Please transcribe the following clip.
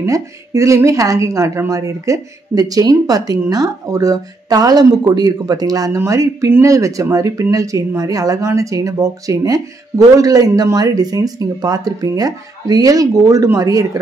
இதுலேயுமே ஹேங்கிங் ஆடுற மாதிரி இருக்குது. இந்த செயின் பார்த்தீங்கன்னா ஒரு தாளம்பு கொடி இருக்கும் பார்த்தீங்களா, அந்த மாதிரி பின்னல் வச்ச மாதிரி பின்னல் செயின் மாதிரி அழகான chain, box chain. கோல்டில் இந்த மாதிரி டிசைன்ஸ் நீங்கள் பார்த்துருப்பீங்க. ரியல் கோல்டு மாதிரியே இருக்கிற.